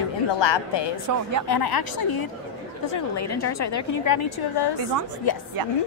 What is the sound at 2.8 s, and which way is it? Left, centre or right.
A woman's voice, left.